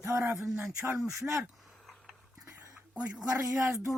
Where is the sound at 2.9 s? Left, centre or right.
Centre.